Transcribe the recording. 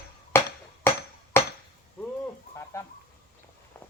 ขาดตั้ม